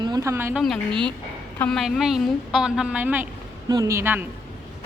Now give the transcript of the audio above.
นู้นทำไมต้องอย่างนี้ทำไมไม่ move on ทำไมไม่นู่นนี่นั่น